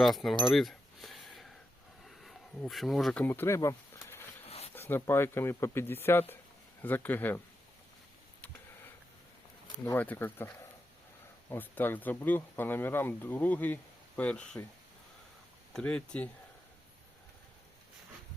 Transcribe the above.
Красным горит. В общем, може, кому треба. С напайками по 50 за КГ. Давайте как-то ось так зроблю. По номерам: другий, перший, третій.